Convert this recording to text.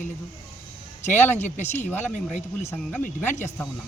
లేదు. చేయాలని చెప్పేసి ఇవాళ మేము రైతు కూలీ సంఘంగా మేము డిమాండ్ చేస్తూ ఉన్నాం.